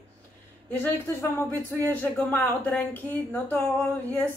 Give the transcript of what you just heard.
Jeżeli ktoś Wam obiecuje, że go ma od ręki, no to jest.